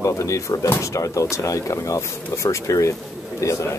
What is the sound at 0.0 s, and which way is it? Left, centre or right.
Speech, left.